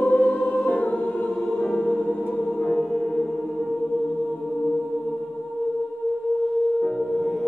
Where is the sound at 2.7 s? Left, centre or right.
Centre.